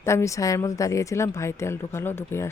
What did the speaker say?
তা আমি ছায়ার মধ্যে দাঁড়িয়েছিলাম, ভাই তেল ঢুকালো, ঢুকিয়ে।